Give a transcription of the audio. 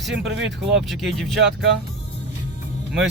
Всім привіт, хлопчики і дівчатка. Ми